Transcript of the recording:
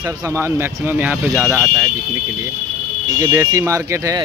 सब सामान मैक्सिमम यहाँ पे ज़्यादा आता है बिकने के लिए, क्योंकि देसी मार्केट है।